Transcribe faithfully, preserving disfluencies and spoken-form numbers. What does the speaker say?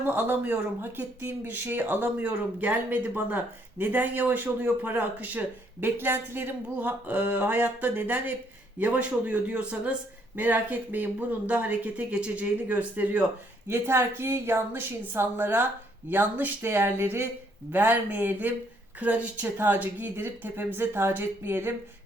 Alamıyorum, hak ettiğim bir şeyi alamıyorum, gelmedi bana. Neden yavaş oluyor para akışı? Beklentilerim bu e, hayatta neden hep yavaş oluyor diyorsanız merak etmeyin, bunun da harekete geçeceğini gösteriyor. Yeter ki yanlış insanlara yanlış değerleri vermeyelim. Kraliçe tacı giydirip tepemize tac etmeyelim.